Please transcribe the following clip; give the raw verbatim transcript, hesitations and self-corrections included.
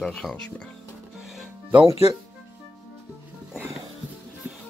Un rangement. Donc,